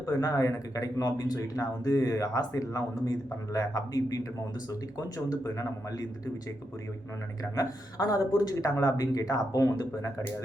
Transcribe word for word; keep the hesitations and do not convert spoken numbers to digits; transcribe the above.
என்ன எனக்கு கிடைக்கணும் அப்படின்னு சொல்லிட்டு நான் வந்து ஆசையிலலாம் ஒன்றுமே இது பண்ணல அப்படி இப்படின்ற மாதிரி வந்து சொல்லி கொஞ்சம் வந்து இப்போ நம்ம மல்லி இருந்துட்டு விஜய்க்கு புரிய வைக்கணும்னு நினைக்கிறாங்க. ஆனால் அதை புரிஞ்சுக்கிட்டாங்களா அப்படின்னு கேட்டால் அப்பவும் வந்து இப்போ என்ன கிடையாது.